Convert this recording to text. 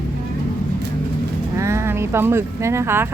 มีปลาหมึกด้วยนะคะ